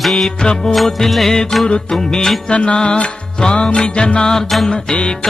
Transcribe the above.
प्रबोधिले गुरु तुम्हीच ना, स्वामी जनार्दन एक.